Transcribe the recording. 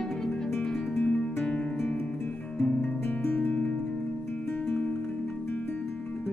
(no speech)